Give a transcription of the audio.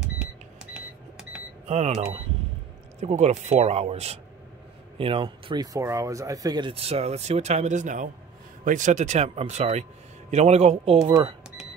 I don't know. I think we'll go to 4 hours. You know, 3-4 hours. I figured it's, let's see what time it is now. Wait, set the temp. I'm sorry. You don't want to go over.